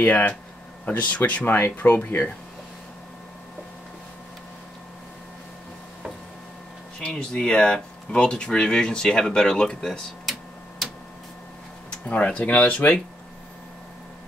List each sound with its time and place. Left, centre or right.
0.0 s speech: left
7.1 s speech: centre
12.1 s speech: left